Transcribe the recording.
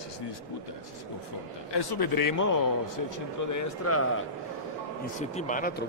Ci si discute, ci si confronta. Adesso vedremo se il centrodestra in settimana trova.